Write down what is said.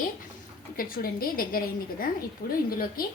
ఇక్కడ చూడండి, దగ్గర అయింది కదా. ఇప్పుడు ఇందులోకి